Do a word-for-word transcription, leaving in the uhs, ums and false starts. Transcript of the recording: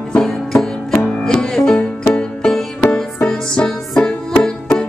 If you could be, if you could be my special someone, could.